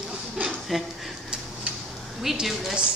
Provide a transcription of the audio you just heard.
We do this.